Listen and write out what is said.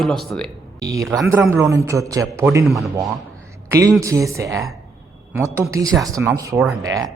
వస్తుంది. ఈ రంధ్రంలో నుంచి వచ్చే పొడిని మనము క్లీన్ చేసే మొత్తం తీసేస్తున్నాం చూడండి.